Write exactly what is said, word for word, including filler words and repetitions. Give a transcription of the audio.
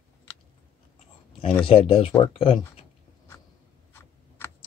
And his head does work good.